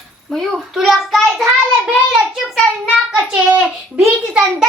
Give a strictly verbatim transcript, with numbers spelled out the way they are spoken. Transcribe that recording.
Mu. तुला काय झालं भेड चिपटल नाकाचे भीतीचा?